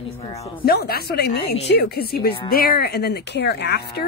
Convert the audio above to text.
No, that's what I mean, too, because he was there and then the care after.